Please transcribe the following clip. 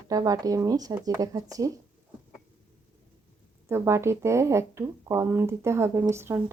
একটা বাটি আমি সাজিয়ে দেখাচ্ছি। তো বাটিতে একটু কম দিতে হবে মিশ্রণটা।